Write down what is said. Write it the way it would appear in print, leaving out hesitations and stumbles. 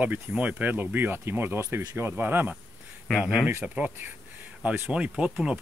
Bi ti moj predlog bio, a ti možda ostaviš i ova dva rama, ja nemam ništa protiv, ali su oni potpuno